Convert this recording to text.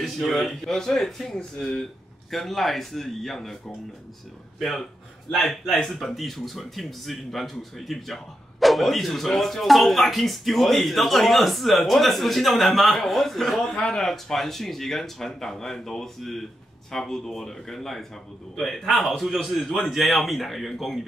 习而已。所以 Teams 跟 Line 是一样的功能是吗？没有，Line 是本地储存，Teams 是云端储存，一定比较好。本地储存，so fucking stupid，都2024了，这个伺服器那么难吗？没有，我只说它的传讯息跟传档案都是差不多的，跟 Line 差不多。对，它的好处就是，如果你今天要密哪个员工，你。